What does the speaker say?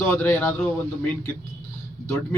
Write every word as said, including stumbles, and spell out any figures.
ಹೋದ್ರೆ ಏನಾದರೂ ಒಂದು ಮೀನು ಕಿತ್ ದೊಡ್ಡ.